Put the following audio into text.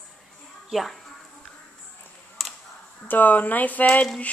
Yeah. The knife edge.